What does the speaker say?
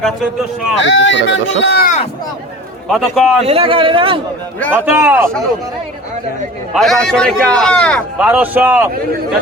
1400। 1400 টাকা দর্শক। কতক্ষণ? কত? ভাই 1200 টাকা, 1200।